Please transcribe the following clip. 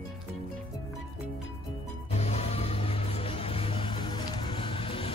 (no speech)